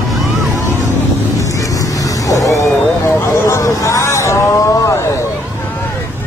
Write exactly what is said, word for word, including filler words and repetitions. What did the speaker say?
โอ้โห โอ้ย